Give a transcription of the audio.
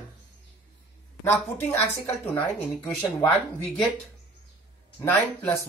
Now putting x equal to 9 in equation 1, we get 9 plus